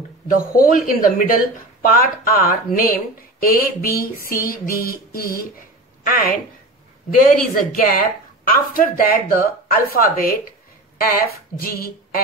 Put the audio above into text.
The hole in the middle part are named A, B, C, D, E, and there is a gap. After that the alphabet F, G,